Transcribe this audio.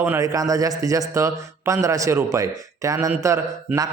उन्हाळी कांदा जास्तीत जास्त 1500 रुपये. त्यानंतर.